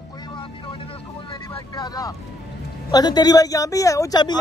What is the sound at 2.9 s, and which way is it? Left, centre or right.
A woman's voice, centre.